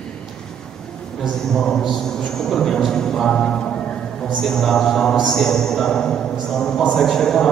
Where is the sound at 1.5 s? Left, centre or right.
Centre.